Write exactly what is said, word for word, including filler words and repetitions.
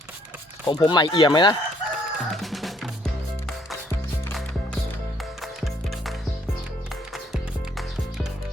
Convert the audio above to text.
ของผมใหม่เอี่ยมไหมนะ